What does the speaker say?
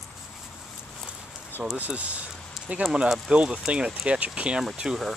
So this is, I think I'm going to build a thing and attach a camera to her.